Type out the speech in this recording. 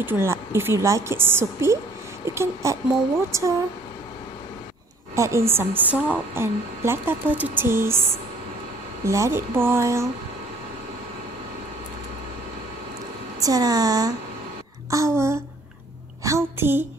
If you like it soupy, you can add more water. Add in some salt and black pepper to taste. Let it boil. Ta-da! Our healthy